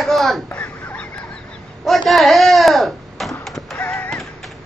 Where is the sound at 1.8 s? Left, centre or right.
Centre.